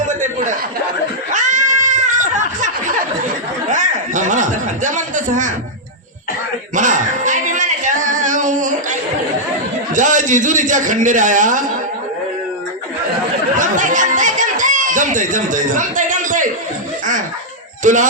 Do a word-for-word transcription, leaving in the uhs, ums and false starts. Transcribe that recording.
ते पुढं. हा, हा म्हणा. जमन तसं हा. म्हणा. काय बी म्हणायचं. ज्या जेजुरीच्या खंडेराया. जमतंय, जमतंय, जमतंय. जमतय, जमतय, जमतय. जमतंय, जमतंय हा. तुला.